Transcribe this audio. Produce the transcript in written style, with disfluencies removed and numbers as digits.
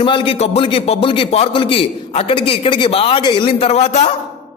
సినిమాలకి, కబ్బులకి, పబ్బులకి, పార్కులకి, అక్కడికి ఇక్కడికి బాగా వెళ్ళిన తర్వాత.